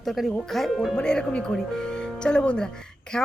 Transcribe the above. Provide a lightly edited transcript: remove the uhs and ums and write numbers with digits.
তরকারি ও খায়, ওর মানে এরকমই করি। চলো বন্ধুরা।